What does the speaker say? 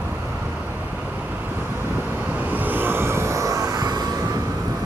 (no speech)